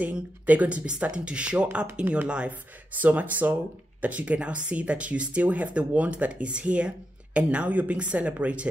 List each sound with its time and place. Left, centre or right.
0.0 s speech: right